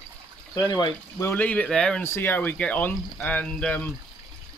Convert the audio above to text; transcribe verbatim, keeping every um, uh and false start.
So anyway, we'll leave it there and see how we get on, and um,